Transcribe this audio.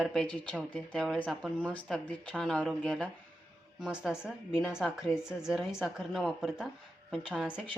प्यायची इच्छा होते, त्यावेळेस आपण मस्त अगदी छान आरोग्याला मस्त असं बिना साखरेचं, जराही साखर न वापरता पण छान असं एक.